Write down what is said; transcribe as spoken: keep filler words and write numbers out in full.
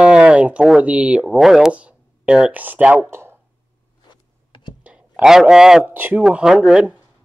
For the Royals, Eric Stout. Out of two hundred.